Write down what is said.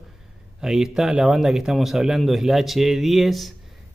Ahí está, la banda que estamos hablando es la HE10.